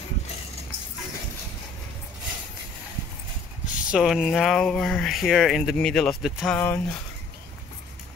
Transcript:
So now we're here in the middle of the town.